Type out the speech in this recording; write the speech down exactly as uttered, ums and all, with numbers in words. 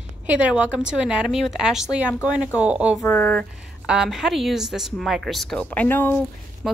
Hey there, welcome to Anatomy with Ashley. I'm going to go over um, how to use this microscope. I know most